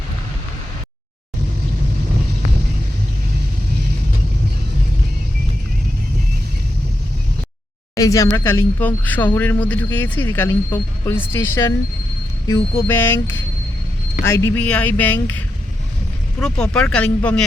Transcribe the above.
এই যে আমরা কালিম্পং শহরের মধ্যে ঢুকে গেছি। এই যে Kalimpong police station, UCO bank, IDBI bank, পুরো প্রপার কালিম্পংয়ে।